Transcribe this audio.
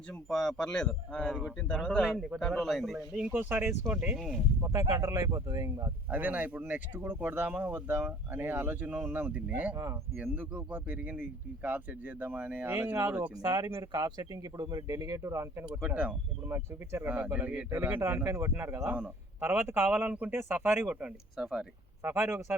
కొంచెం పర్లేదు. అది కొట్టిన తర్వాత కంట్రోల్ అయింది, కొద్దిగా. కంట్రోల్ అయింది. ఇంకోసారి వేసుకోండి, మొత్తం కంట్రోల్ అయిపోతుంది, ఏం కాదు. అదేనా ఇప్పుడు నెక్స్ట్ కూడా కొడదామా వద్దామా అనే ఆలోచన ఉన్నాము దీన్ని. ఎందుకు పెరిగింది, ఈ కాప్ సెట్ చేద్దామా అనే ఆలోచన ఏం కాదు. కూడా వచ్చింది. ఒకసారి మీరు కాప్ సెట్టింగ్ ఇప్పుడు మీరు డెలిగేట్ రాన్ఫెన్ కొట్టినారు. కొట్టాము. ఇప్పుడు మాకు చూపించారు కదా డబ్బాలు అవి. Delegate, delegate రాన్ఫెన్ కొట్టినారు కదా. అవును. తర్వాత కావాలనుకుంటే సఫారీ కొట్టండి. సఫారీ. సఫారీ ఒకసారి.